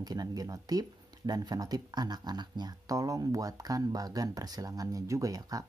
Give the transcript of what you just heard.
Kemungkinan genotip dan fenotip anak-anaknya. Tolong buatkan bagan persilangannya juga ya kak.